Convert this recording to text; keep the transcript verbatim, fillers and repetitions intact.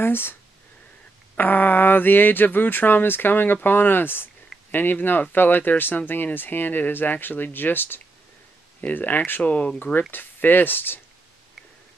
Guys, ah, uh, the Age of Utrom is coming upon us. And even though it felt like there was something in his hand, it is actually just his actual gripped fist.